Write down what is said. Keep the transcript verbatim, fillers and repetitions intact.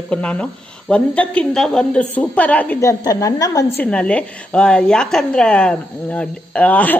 ನಾನು ಒಂದಕ್ಕಿಂತ ಒಂದು ಸೂಪರ್ ಆಗಿದೆ ಅಂತ ನನ್ನ ಮನಸ್ಸಿನಲ್ಲಿ. ಯಾಕಂದರೆ.